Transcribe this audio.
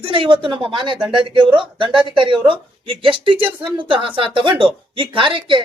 ಇದನ್ನ ಇವತ್ತು ನಮ್ಮ ಮಾನ್ಯ ದಂಡಾಧಿಕಾರಿಯವರು ಈ ಗೆಸ್ಟ್ ಟೀಚರ್ಸ್ ಅನ್ನು ಸಹ ತಗೊಂಡು ಈ ಕಾರ್ಯಕ್ಕೆ.